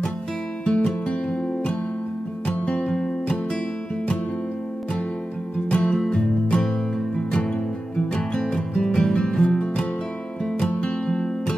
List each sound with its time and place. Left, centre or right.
0.7 s music: left
5.7 s music: left
10.7 s music: left
11.1 s music: left